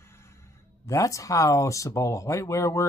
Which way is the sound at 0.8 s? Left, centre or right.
Left.